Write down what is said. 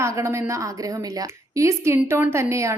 ആകണമെന്ന ആഗ്രഹമില്ല. ഈ skin tone തന്നെയാണ്.